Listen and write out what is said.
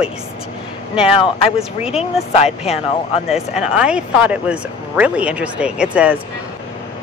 Hoist. Now, I was reading the side panel on this and I thought it was really interesting. It says,